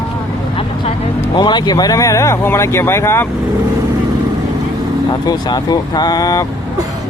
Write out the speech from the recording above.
พวงมาลัยเก็บไว้นะแม่เด้อพวงมาลัยเก็บไว้ครับ สาธุสาธุครับ